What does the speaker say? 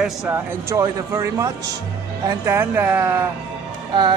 Enjoyed very much, and then.